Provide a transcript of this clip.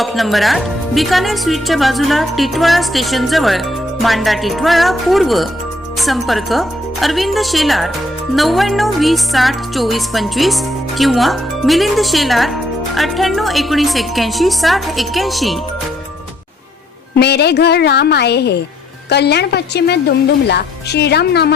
Shop number 8, Bikaner स्वीटच्या बाजूला, Titwala station जवळ, मांडा टिटवाळा पूर्व. संपर्क अरविंद शेलार, 9920602425 किंवा मिलिंद शेलार, 9819816081. मेरे घर राम आए हैं. कल्याण पश्चिम में दुमदुमला श्रीराम.